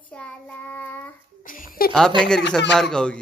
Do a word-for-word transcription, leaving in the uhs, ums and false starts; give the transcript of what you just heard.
आप हैंगर के साथ मार खाओगी।